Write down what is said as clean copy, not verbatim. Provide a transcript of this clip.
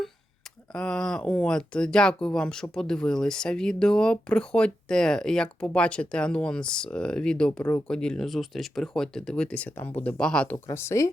От, дякую вам, що подивилися відео. Приходьте, як побачите анонс відео про рукодільну зустріч, приходьте дивитися, там буде багато краси.